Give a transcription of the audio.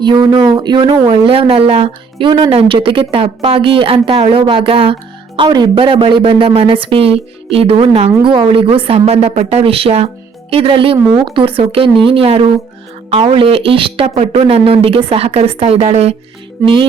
ಇವನು ಒಳ್ಳೆಯವನಲ್ಲ, ಇವನು ನನ್ನ ಜೊತೆಗೆ ತಪ್ಪಾಗಿ ಅಂತ ಅಳೋವಾಗ ಅವರಿಬ್ಬರ ಬಳಿ ಬಂದ ಮನಸ್ವಿ, ಇದು ನಂಗೂ ಅವಳಿಗೂ ಸಂಬಂಧಪಟ್ಟ ವಿಷಯ, ಇದರಲ್ಲಿ ಮೂಗ್ ತೂರ್ಸೋಕೆ ನೀನ್ ಯಾರು? ಅವಳೇ ಇಷ್ಟಪಟ್ಟು ನನ್ನೊಂದಿಗೆ ಸಹಕರಿಸ್ತಾ ಇದ್ದಾಳೆ. ನೀ.